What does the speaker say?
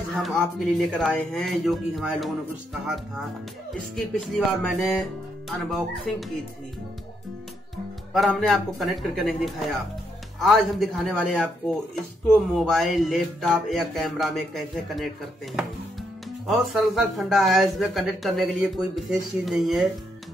हम आपके लिए लेकर आए हैं जो कि हमारे लोगों ने कुछ कहा था। इसकी पिछली बार मैंने अनबॉक्सिंग की थी पर हमने आपको कनेक्ट करके नहीं दिखाया। आज हम दिखाने वाले हैं आपको इसको मोबाइल, लैपटॉप या कैमरा में कैसे कनेक्ट करते हैं। बहुत सरल सा फंडा है, इसमें कनेक्ट करने के लिए कोई विशेष चीज नहीं है।